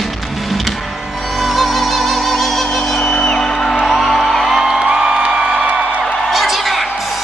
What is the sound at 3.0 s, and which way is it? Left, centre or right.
Music, centre.